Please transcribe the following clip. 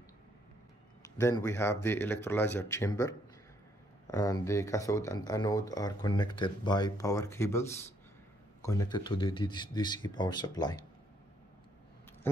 Then we have the electrolyzer chamber, and the cathode and anode are connected by power cables connected to the DC power supply.